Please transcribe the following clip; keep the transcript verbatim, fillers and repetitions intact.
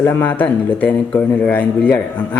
Salamatan ni Lieutenant Colonel Ryan Villar ang.